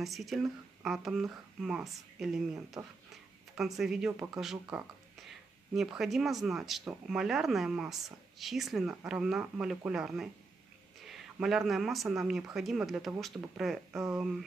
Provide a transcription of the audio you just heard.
Относительных атомных масс элементов. В конце видео покажу как. Необходимо знать, что молярная масса численно равна молекулярной. Молярная масса нам необходима для того, чтобы